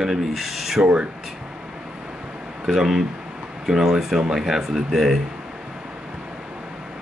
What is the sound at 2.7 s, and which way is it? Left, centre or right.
Speech, centre.